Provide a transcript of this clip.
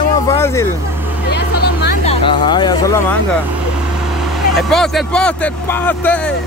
Es más fácil. Ella solo manda. Ajá, ella solo manda. El poste, el poste, el poste.